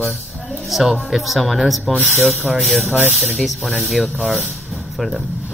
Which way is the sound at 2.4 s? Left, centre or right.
Centre.